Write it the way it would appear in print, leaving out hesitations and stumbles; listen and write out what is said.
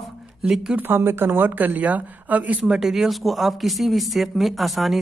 Liquid form में convert कर लिया। अब इस मटेरियल्स को आप किसी भी शेप में आसानी।